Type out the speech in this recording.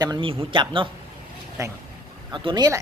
แต่มันมีหูจับเนาะ แต่ง เอาตัวนี้แหละ